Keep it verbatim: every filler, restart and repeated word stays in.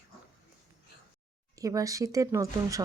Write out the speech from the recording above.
এবার শীতের নতুন।